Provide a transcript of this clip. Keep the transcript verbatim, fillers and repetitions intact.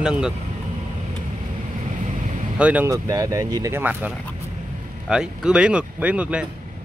Nâng ngực, hơi nâng ngực để để nhìn thấy cái mặt của nó. Đấy, cứ bế ngực, bế ngực lên.